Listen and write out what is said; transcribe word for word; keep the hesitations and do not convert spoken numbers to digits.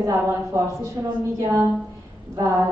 زبان فارسیشون رو می‌گم و.